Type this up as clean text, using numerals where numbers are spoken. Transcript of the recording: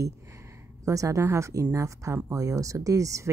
because I don't have enough palm oil. So this is